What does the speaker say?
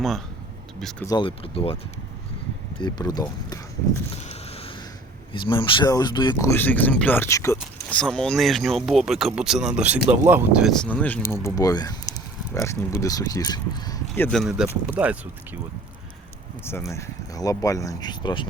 Ма, тобі сказали продавати. Ти і продав. Візьмемо ще ось до якогось екземплярчика самого нижнього бобика, бо це треба завжди влагу дивитися на нижньому бобові. Верхній буде сухіший. Є де-не-де попадаються такі от. Ну, це не глобально, нічого страшного.